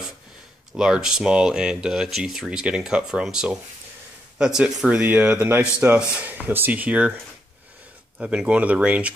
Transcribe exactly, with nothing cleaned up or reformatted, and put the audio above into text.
Large, small, and uh, G threes getting cut from. So that's it for the, uh, the knife stuff. You'll see here, I've been going to the range.